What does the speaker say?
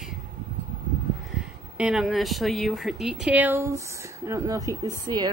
And I'm going to show you her details. I don't know if you can see it.